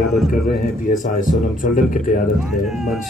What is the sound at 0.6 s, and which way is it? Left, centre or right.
A man's voice, left.